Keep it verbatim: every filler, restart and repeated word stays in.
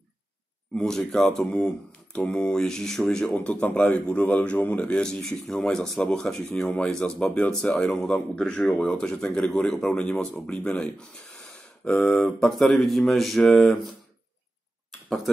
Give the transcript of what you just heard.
mu říká tomu, tomu Ježíšovi, že on to tam právě vybudoval, že on mu nevěří, všichni ho mají za slabocha, všichni ho mají za zbabělce a jenom ho tam udržujou, jo? Takže ten Gregory opravdu není moc oblíbený. E, pak tady vidíme, že pak tady